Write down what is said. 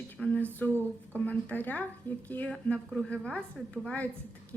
Внизу в коментарях, які навкруги вас відбуваються такі.